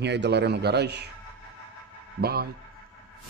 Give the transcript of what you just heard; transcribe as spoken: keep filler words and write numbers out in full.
Mihai de la Reno Garage. Bye!